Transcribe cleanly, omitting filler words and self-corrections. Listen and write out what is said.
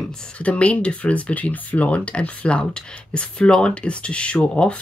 So the main difference between flaunt and flout is flaunt is to show off.